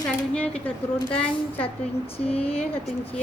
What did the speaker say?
Selalunya kita turunkan 1 inci, 1 inci.